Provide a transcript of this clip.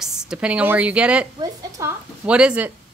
Depending on where you get it. With a top. What is it?